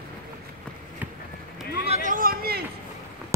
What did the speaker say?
Ну на одного меньше.